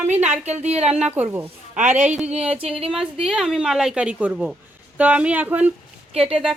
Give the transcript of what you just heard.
আমি নারকেল দিয়ে রান্না করব, আর এই চিংড়ি মাছ দিয়ে আমি মালাইকারি করব। তো আমি এখন কেটে।